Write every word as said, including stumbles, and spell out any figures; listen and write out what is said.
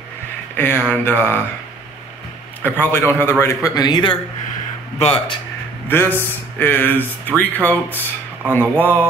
And uh, I probably don't have the right equipment either, but this is three coats on the wall.